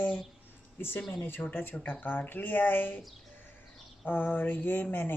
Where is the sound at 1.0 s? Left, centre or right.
Left.